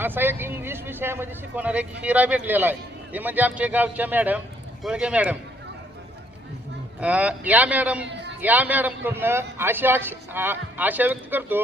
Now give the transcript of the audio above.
असा एक इंग्लिश विषयामध्ये शिकवणारा एक हिरा भेटलेला आहे. ते म्हणजे आमच्या गावच्या मॅडम कोळगे मॅडम. या मॅडमकडनं आशा व्यक्त करतो.